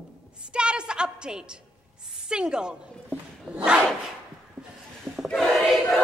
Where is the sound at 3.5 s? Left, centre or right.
Centre.